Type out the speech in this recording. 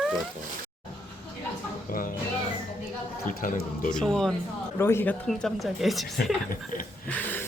좋아. 와, 불타는 곰돌이. 소원 로희가 통잠 자게 해주세요.